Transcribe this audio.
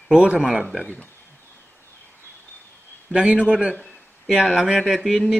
රෝස මලක් දකිනවා. දකින්නකොට එයා ළමයාට ඇති වෙන්නේ.